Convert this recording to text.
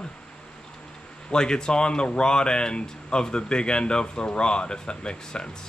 Like it's on the rod end of the big end of the rod, if that makes sense.